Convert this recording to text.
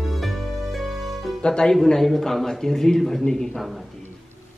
कताई बुनाई में काम आती है, रील भरने के काम आती है।